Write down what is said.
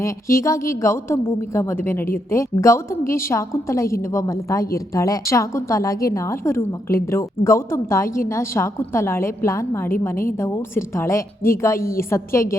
ಹೀಗಾಗಿ ಗೌತಮ್ ಭೂಮಿಕಾ ಮದುವೆ ನಡೆಯುತ್ತೆ. ಗೌತಮ್ಗೆ ಶಾಕುಂತಲ ಎನ್ನುವ ಮಲತಾಯಿ ಇರ್ತಾಳೆ. ಶಾಕುಂತಲಾಗೆ ನಾಲ್ವರು ಮಕ್ಕಳಿದ್ರು. ಗೌತಮ್ ತಾಯಿಯನ್ನ ಶಾಕುಂತಲಾಳೆ ಪ್ಲಾನ್ ಮಾಡಿ ಮನೆಯಿಂದ ಓಡಿಸಿರ್ತಾಳೆ. ಈಗ ಈ ಸತ್ಯ.